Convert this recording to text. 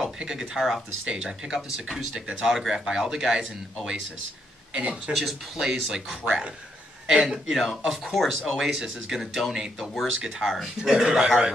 I'll pick a guitar off the stage. I pick up this acoustic that's autographed by all the guys in Oasis, and it just plays like crap. And, you know, of course, Oasis is going to donate the worst guitar to the Hard